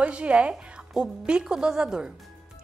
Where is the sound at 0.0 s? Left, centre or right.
Right.